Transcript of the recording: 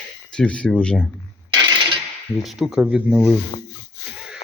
Ці всі вже відстукав, відновив.